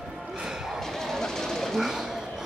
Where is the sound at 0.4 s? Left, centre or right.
Centre.